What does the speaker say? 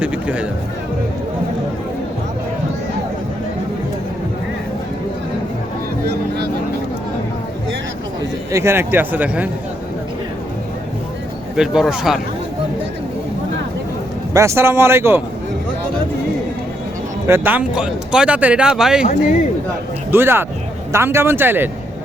বিক্রি হয়ে যাবে। এই যে এখানে একটি আছে দেখেন, বেশ বড় সার। ভাই আসসালামু আলাইকুম। এর দাম কয় দাঁতের এটা ভাই? দুই দাঁত। দাম কেমন চাইলেন?